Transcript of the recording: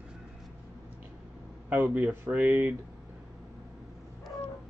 I would be afraid.